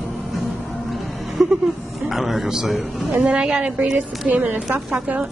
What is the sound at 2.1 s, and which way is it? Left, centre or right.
A man's voice, centre.